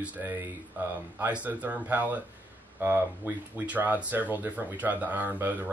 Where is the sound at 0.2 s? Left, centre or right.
Right.